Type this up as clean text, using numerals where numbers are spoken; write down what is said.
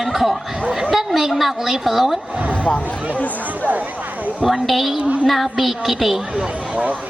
Bangkok. That make Nak live alone. One day, Nak be giddy.